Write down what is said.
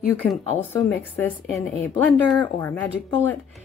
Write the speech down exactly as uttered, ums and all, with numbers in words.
You can also mix this in a blender or a magic bullet.